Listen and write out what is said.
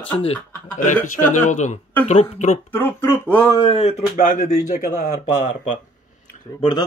Şindi repiçka ne olduğunu. Trup, trup. Trup, trup. Oy, trup, bän dä deyincä kadar arpa, arpa. Trup. Burada.